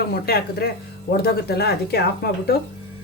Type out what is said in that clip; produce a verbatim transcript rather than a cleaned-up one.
ಮೊಟ್ಟೆ ಹಾಕಿದ್ರೆ ಒಡೆದೋಗುತ್ತಲ್ಲ, ಅದಕ್ಕೆ ಆಫ್ ಮಾಡಿಬಿಟ್ಟು.